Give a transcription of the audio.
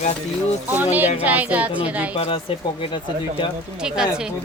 Use পরিমাণ জায়গা আছে, অনেক জায়গা আছে, এখানে জিপার আছে, পকেট আছে দুইটা। ঠিক আছে।